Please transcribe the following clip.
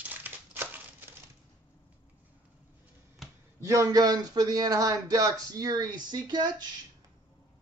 Young Guns for the Anaheim Ducks, Yuri Sekach.